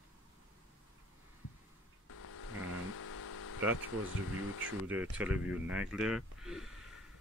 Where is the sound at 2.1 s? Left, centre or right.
Left.